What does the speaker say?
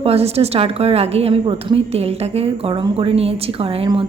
প্রসেসটা স্টার্ট করার আগেই আমি প্রথমেই তেলটাকে গরম করে নিয়েছি কড়াইয়ের মধ্যে।